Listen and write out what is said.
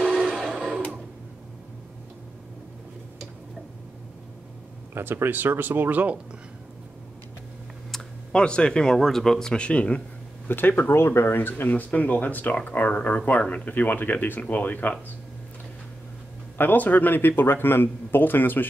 That's a pretty serviceable result. I want to say a few more words about this machine. The tapered roller bearings in the spindle headstock are a requirement if you want to get decent quality cuts. I've also heard many people recommend bolting this machine.